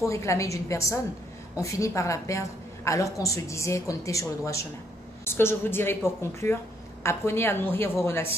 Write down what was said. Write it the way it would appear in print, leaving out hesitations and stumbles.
Réclamer d'une personne, on finit par la perdre alors qu'on se disait qu'on était sur le droit chemin. Ce que je vous dirais pour conclure, apprenez à nourrir vos relations.